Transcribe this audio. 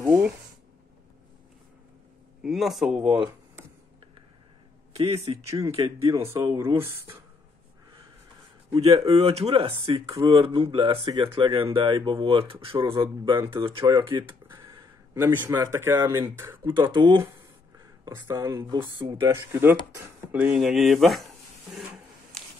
Na szóval, készítsünk egy dinoszauruszt. Ugye ő a Jurassic World Nublar sziget legendáiba volt sorozatban bent ez a csaj, akit nem ismertek el, mint kutató. Aztán bosszút esküdött lényegében.